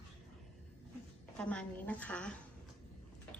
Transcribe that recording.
ประมาณนี้นะคะ